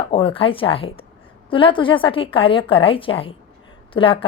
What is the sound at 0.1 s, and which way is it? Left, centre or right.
A woman's voice, centre.